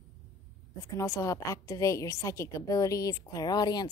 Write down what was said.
This can also help activate your psychic abilities, clairaudience,